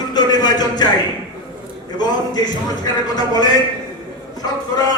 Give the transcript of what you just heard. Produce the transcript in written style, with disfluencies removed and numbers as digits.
দ্রুত নির্বাচন চাই এবং যে সংস্কারের কথা বলেন, শতকরা।